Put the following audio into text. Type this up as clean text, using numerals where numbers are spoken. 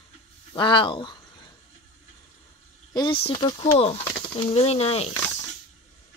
Wow. This is super cool and really nice.